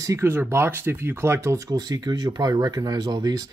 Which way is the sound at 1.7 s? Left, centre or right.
Right.